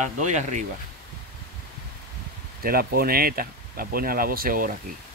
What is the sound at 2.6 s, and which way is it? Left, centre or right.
Speech, right.